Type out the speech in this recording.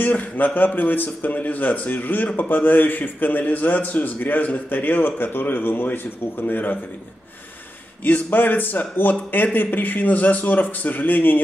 Жир накапливается в канализации. Жир, попадающий в канализацию с грязных тарелок, которые вы моете в кухонной раковине. Избавиться от этой причины засоров, к сожалению,